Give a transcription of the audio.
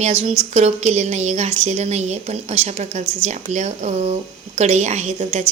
मी अजून स्क्रब केलेलं नाही आहे, घासलेलं नाही आहे, पण अशा प्रकारचं जे आपलं कढई आहे तर त्याचे.